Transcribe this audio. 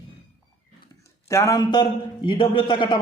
त्यानंतर EWचा कटऑफ.